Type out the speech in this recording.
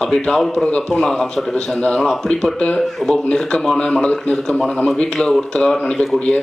அப்படி ட்ராவல் பண்ணுறதுக்கப்புறம் நான் ராம் சார்ட்ட போய் சேர்ந்தேன். அதனால் அப்படிப்பட்ட ரொம்ப நெருக்கமான, மனதுக்கு நெருக்கமான, நம்ம வீட்டில் ஒருத்தராக நினைக்கக்கூடிய.